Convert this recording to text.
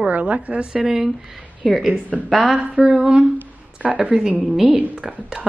Where Alexa's sitting. Here is the bathroom. It's got everything you need. It's got a tub.